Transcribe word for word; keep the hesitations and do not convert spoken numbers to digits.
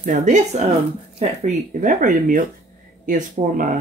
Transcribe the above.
Now this um, fat-free evaporated milk is for my